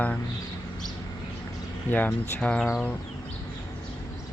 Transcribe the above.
าง ยามเช้า